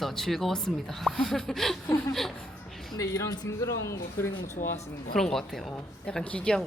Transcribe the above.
즐거웠습니다. 근데 이런 징그러운 거 그리는 거 좋아하시는 거예요? 그런 것 같아요. 약간 기괴한.